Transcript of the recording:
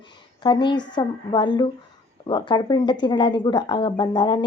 కనీసం వాళ్ళు కడుపు నిండా తినడానికి కూడా ఆ బంధాలన్నీ.